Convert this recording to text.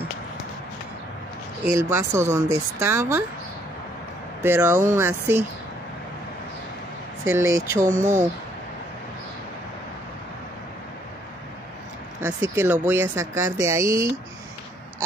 El vaso donde estaba, pero aún así se le echó moho. Así que lo voy a sacar de ahí.